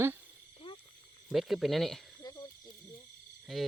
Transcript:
เบ็ดคือเป็นอันนี้ แล้วก็กินเยอะ